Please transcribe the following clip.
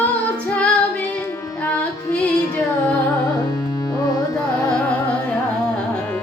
মোছাবে আখি জল, ও দয়াল।